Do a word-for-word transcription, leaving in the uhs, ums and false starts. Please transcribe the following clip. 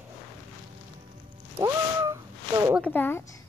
Yeah, don't look at that.